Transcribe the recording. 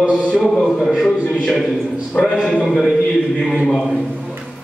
Все было хорошо и замечательно. С праздником, дорогие любимые мамы!